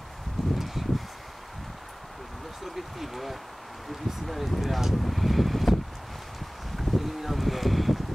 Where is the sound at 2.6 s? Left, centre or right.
Centre.